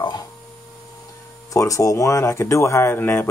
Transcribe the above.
44.1. I could do it higher than that, but